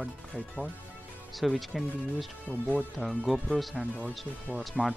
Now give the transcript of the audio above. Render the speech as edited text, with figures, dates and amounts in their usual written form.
Tripod, so which can be used for both GoPros and also for smartphones.